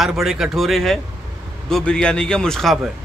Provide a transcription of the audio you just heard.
4 बड़े कटोरे हैं, 2 बिरयानी के मुशखाब है।